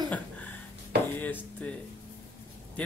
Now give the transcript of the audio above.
Y.